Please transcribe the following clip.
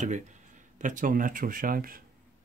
Of it. That's all natural shapes.